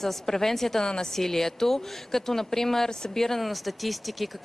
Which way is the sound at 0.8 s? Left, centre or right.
Left.